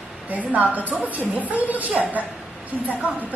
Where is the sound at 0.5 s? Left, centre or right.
Right.